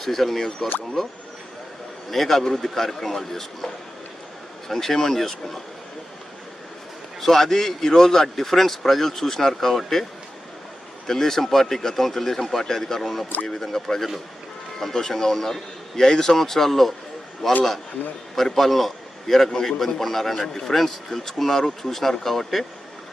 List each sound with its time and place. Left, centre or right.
0.0 s a man's voice: centre
4.7 s a man's voice: centre
7.2 s a man's voice: centre
13.0 s a man's voice: centre